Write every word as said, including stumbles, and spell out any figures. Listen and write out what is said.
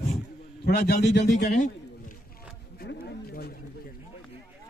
थोड़ा जल्दी जल्दी करें।